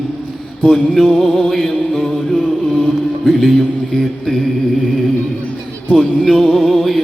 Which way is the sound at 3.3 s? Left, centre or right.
Centre.